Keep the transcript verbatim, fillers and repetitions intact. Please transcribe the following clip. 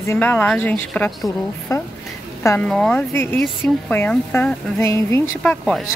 As embalagens para trufa tá nove e cinquenta, vem vinte pacotes.